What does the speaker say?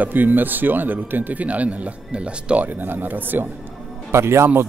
Più immersione dell'utente finale nella storia, nella narrazione. Parliamo